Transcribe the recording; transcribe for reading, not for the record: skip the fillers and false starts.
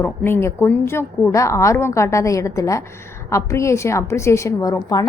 நீங்கள் கொஞ்சம் கூட ஆர்வம் காட்டாத இடத்துல அப்ரிசியேஷன் வரும். பண.